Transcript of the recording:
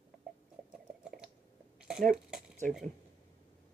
Nope, it's open.